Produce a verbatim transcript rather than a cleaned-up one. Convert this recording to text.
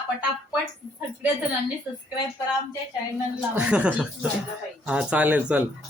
पटापट सगळ्या जणांनी सबस्क्राईब करा आमच्या चॅनलला. हा, चालेल, चल.